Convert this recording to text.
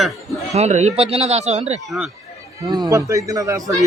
ಹ್ಞೂ ರೀ, 20 ದಿನ ದಾಸವನ್ರಿ? 25 ದಿನ ದಾಸ.